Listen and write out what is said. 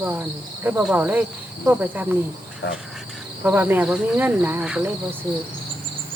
บ่เลยบ่เว้าเลยโทรไปซ้ำนี่ ครับ เพราะว่าแม่บ่มีเงินนะก็เลยบ่ซื้อ